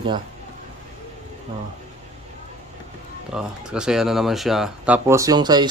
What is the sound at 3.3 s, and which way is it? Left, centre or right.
Speech, centre.